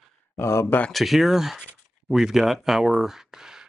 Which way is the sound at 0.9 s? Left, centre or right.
Centre.